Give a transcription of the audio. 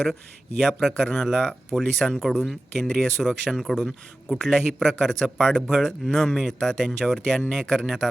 या प्रकरणाला पोलिसांकडून, केंद्रीय सुरक्षांकडून कुठल्याही प्रकारचं पाठबळ न मिळता त्यांच्यावरती अन्याय करण्यात आला.